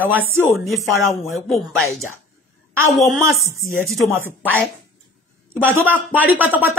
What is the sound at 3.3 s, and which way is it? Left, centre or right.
Speech, left.